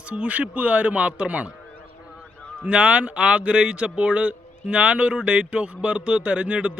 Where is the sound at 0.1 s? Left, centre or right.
Right.